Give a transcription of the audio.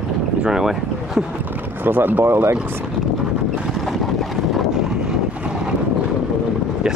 He's running away. Smells like boiled eggs. Yes.